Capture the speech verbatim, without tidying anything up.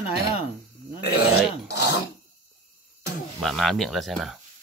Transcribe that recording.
Đấy. Bạn há miệng ra xem nào.